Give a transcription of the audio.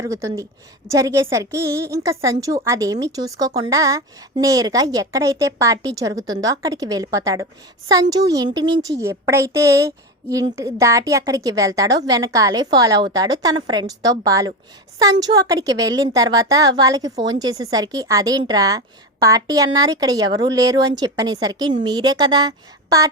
జరుగుతుంది. జరిగేసరికి ఇంకా సంజు అదేమీ చూసుకోకుండా నేరుగా ఎక్కడైతే పార్టీ జరుగుతుందో అక్కడికి వెళ్ళిపోతాడు. సంజు ఇంటి నుంచి ఎప్పుడైతే ఇంటి దాటి అక్కడికి వెళ్తాడో వెనకాలే ఫాలో అవుతాడు తన ఫ్రెండ్స్తో బాలు. సంజు అక్కడికి వెళ్ళిన తర్వాత వాళ్ళకి ఫోన్ చేసేసరికి అదేంట్రా పార్టీ అన్నారు, ఇక్కడ ఎవరూ లేరు అని చెప్పనేసరికి మీరే కదా పార్టీ.